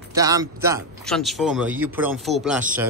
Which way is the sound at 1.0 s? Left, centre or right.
Centre.